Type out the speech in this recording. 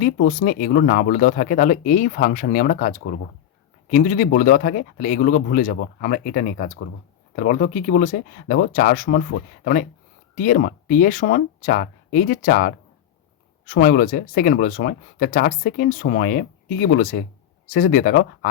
যদি প্রশ্নে এগুলো না বলে দেওয়া থাকে, তাহলে এই ফাংশন নিয়ে আমরা কাজ করব। কিন্তু যদি বলে দেওয়া থাকে, তাহলে এগুলোকে ভুলে যাব, আমরা এটা নিয়ে কাজ করব। তাহলে বলো তো কী কী বলেছে? দেখো, 4 সমান 4, তার মানে টি এর মান, টি এর সমান 4। এই যে 4 সময় বলেছে, সেকেন্ড বলেছে সময়, তা 4 সেকেন্ড সময়ে কী কী বলেছে? শেষে দিয়ে তাকাও।